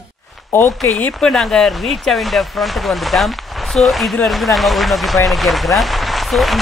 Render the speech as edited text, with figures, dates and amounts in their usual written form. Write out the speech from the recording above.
Okay, இப்போ நாங்கள் reach ஆகின்ற ஃப்ரண்ட்டுக்கு வந்துட்டோம். ஸோ இதிலிருந்து நாங்கள் உள்நோக்கி பயணிக்க இருக்கிறோம். ஸோ.